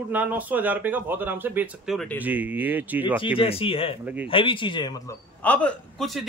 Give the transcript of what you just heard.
ना 900-1000 रुपए का बहुत आराम से बेच सकते हो रिटेल। जी, ये चीज वाकई में ऐसी है, मतलब हैवी चीजें है। मतलब अब कुछ।